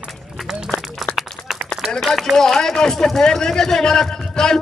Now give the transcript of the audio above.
मैंने कहा जो आएगा उसको वोट देंगे, जो हमारा काम।